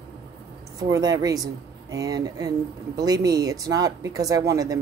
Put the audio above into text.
For that reason. And believe me, it's not because I wanted them.